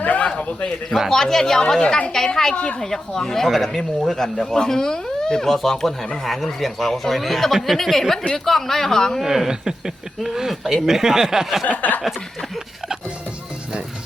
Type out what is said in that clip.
ยังว่าเขาบ่เคยเห็น เขาขอเที่ยเดียวเขาจะตั้งใจถ่ายคลิปให้เจ้าของเลย เขาก็จะมีหมูคือกันเดี๋ยวของที่ผัวสองคนให้มันหาเงินเลี้ยงซอยเขาซอยเนี่ย แต่บอกคือนึงเห็นมันถือกล้องน้อยของ ไปไป ได้